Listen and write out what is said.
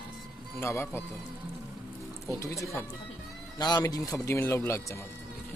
বাবা কত কত কিছু খাবো। না, আমি ডিম খাবো, ডিমের লোভ লাগছে আমার।